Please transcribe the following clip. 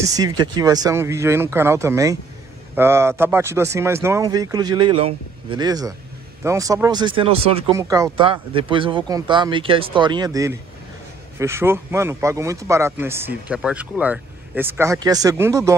Esse Civic aqui vai ser um vídeo aí no canal também. Tá batido assim, mas não é um veículo de leilão, beleza? Então, só pra vocês terem noção de como o carro tá, depois eu vou contar meio que a historinha dele. Fechou? Mano, pago muito barato nesse Civic, é particular. Esse carro aqui é segundo dono.